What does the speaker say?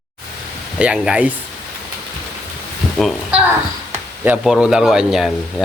Ayan guys. Yan, puro laruan yan.